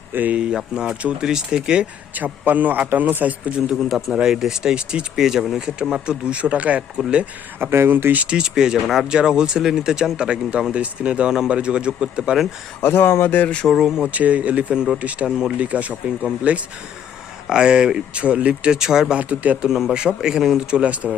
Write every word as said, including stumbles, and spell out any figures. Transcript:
এই আপনার চৌত্রিশ থেকে ছাপ্পান্ন আটান্ন সাইজ পর্যন্ত কিন্তু আপনারা এই ড্রেসটা স্টিচ পেয়ে যাবেন। ওই ক্ষেত্রে মাত্র দুইশো টাকা অ্যাড করলে আপনারা কিন্তু স্টিচ পেয়ে যাবেন। আর যারা হোলসেলে নিতে চান, তারা কিন্তু আমাদের স্ক্রিনে দেওয়া নাম্বারে যোগাযোগ করতে পারেন, অথবা আমাদের শোরুম হচ্ছে elephant road, eastern Mallika shopping complex, লিফটের ছয় বাহাত্তর তিয়াত্তর নম্বর শপ, এখানে কিন্তু চলে আসতে পারেন।